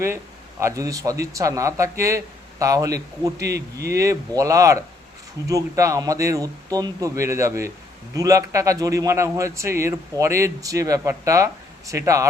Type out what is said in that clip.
আর যদি সদিচ্ছা না থাকে তাহলে কোর্টে গিয়ে বলার সুযোগটা আমাদের অত্যন্ত বেড়ে যাবে। 2 লাখ টাকা জরিমানা হয়েছে, এর পরের যে ব্যাপারটা সেটা।